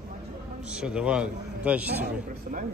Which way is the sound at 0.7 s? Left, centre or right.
Centre.